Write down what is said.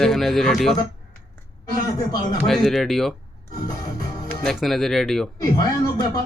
দেখেন এই যে রেডিও, এই যে রেডিও দেখছেন, এই যে রেডিও। ভয়ানক ব্যাপার।